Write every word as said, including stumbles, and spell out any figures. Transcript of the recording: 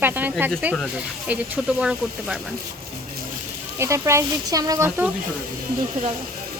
প্যাটার্নে থাকবে। এই যে ছোট বড় করতে পারবেন। এটা প্রাইস দিচ্ছি আমরা কত? দুশো টাকা।